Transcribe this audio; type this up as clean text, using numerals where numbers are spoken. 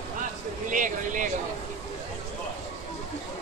Li legano, li legano.